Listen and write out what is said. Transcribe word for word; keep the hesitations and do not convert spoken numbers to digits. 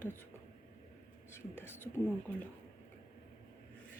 떨어지고 지금 다시 조그만 걸로.